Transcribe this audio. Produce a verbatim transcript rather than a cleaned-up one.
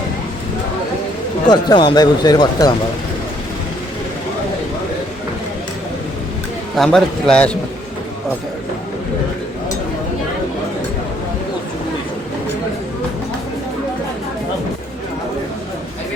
കുറച്ച് സാമ്പാർ പുളിശ്ശേരി, കുറച്ച് സാമ്പാർ, സാമ്പാർ ലേശം. ഓക്കെ.